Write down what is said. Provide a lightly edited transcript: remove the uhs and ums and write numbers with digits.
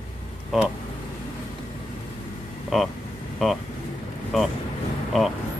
Ó. Ó. Ó. Ó. Ó.